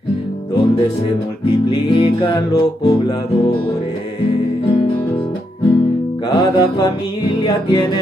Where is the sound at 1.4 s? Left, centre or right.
Left.